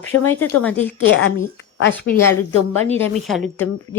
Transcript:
সময় তো তোমাদেরকে আমি কাশ্মীরি আলুর দম বা নিরামিষ আলুর দম।